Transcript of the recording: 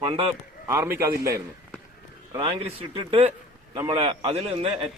പണ്ട് ആർമിക്ക് അതില്ലായിരുന്നു. Rank list ഇട്ടിട്ട് നമ്മളെ അതിൽ നിന്ന്.